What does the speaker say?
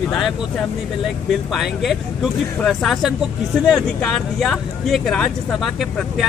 विधायकों से हम नहीं मिल पाएंगे, क्योंकि प्रशासन को किसने अधिकार दिया कि एक राज्यसभा के प्रत्याशी।